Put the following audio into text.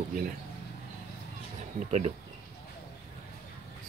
กอยู่นะ นี่ปลาดุก